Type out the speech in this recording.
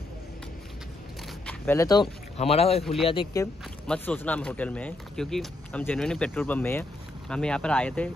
पहले तो हमारा हुलिया देख के मत सोचना हम होटल में हैं, क्योंकि हम genuinely petrol pump में हैं। हम यहाँ पर आए थे।